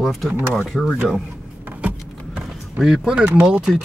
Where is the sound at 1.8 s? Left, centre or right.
Right.